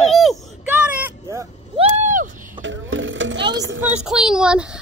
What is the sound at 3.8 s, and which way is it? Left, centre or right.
Speech, centre.